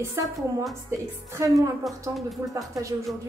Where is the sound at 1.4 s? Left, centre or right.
Right.